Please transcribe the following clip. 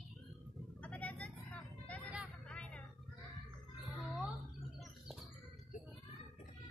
Aber da sitzt noch einer. Wo?